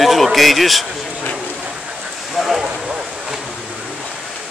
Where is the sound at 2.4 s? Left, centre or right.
Centre.